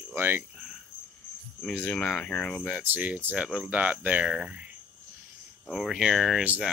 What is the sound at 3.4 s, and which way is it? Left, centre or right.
Speech, centre.